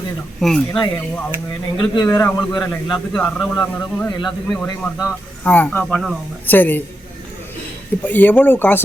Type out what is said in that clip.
தான். ஏன்னா அவங்க எங்களுக்கு வேற அவங்களுக்கு வேற இல்லை, எல்லாத்துக்கும் அறவுலாங்கிறவங்க எல்லாத்துக்குமே ஒரே மாதிரி தான் பண்ணணும் அவங்க. சரி, இப்போ எவ்வளோ காசு?